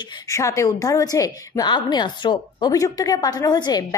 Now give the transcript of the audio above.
সাথে উদ্ধার হয়েছে আগ্নেয়াস্ত্র। অভিযুক্তকে পাঠানো হয়েছে।